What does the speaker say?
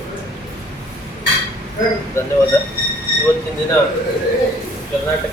ಧನ್ಯವಾದ. ಇವತ್ತಿನ ದಿನ ಕರ್ನಾಟಕ.